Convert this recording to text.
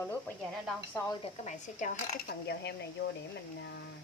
Nước bây giờ nó đang sôi thì các bạn sẽ cho hết cái phần giò heo này vô để mình.